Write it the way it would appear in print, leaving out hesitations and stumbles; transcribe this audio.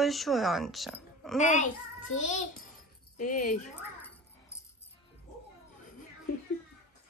Большой Анча. Ну. Эй.